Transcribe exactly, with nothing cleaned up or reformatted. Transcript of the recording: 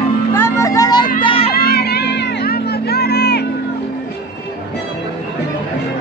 ¡Vamos, Lorenza! ¡Vamos, Lore!